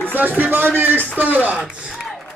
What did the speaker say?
Zaśpiewajmy jej 100 lat!